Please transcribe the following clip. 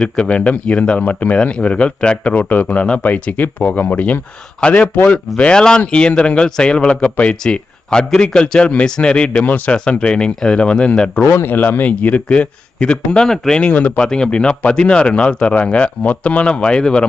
இருக்க வேண்டும். இருந்தால் மட்டுமே தான் இவர்கள் டிராக்டர் ஓட்டுவதற்குண்டான பயிற்சிக்கு போக முடியும். அதே போல் வேளாண் இயந்திரங்கள் செயல் விளக்க பயிற்சி, agriculture machinery demonstration training, இதில் வந்து இந்த ட்ரோன் எல்லாமே இருக்குது. இதுக்குண்டான ட்ரைனிங் வந்து பார்த்தீங்க அப்படின்னா 16 நாள் தர்றாங்க. மொத்தமான வயது.